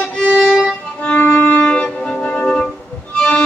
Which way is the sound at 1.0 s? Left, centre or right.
Left.